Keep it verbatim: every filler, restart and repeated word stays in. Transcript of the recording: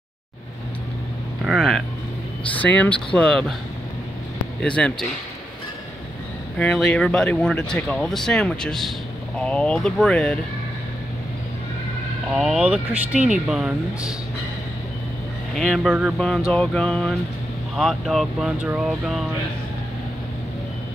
All right, Sam's Club is empty. Apparently everybody wanted to take all the sandwiches, all the bread, all the crostini buns, hamburger buns all gone, hot dog buns are all gone.